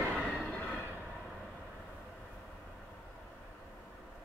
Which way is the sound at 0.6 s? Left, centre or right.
Left.